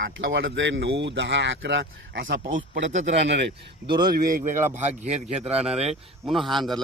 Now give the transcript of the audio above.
8ला वाढत जाईल, 9, 10, 11 असा पाऊस पडतच राहणार आहे. दररोज वेगवेगळा भाग घेत घेत राहणार आहे. म्हणून हा अंदाज.